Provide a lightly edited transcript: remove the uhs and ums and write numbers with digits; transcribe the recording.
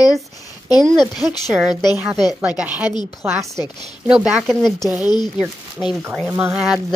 In the picture, they have it like a heavy plastic. You know, back in the day, your maybe grandma had